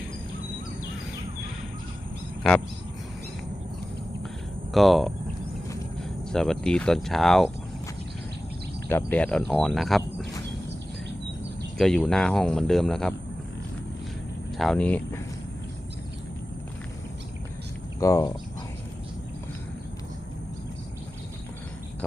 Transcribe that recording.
ครับ ก็ สวัสดีตอนเช้า กับแดดอ่อนๆนะครับ ก็อยู่หน้าห้องเหมือนเดิมนะครับ เช้านี้ ก็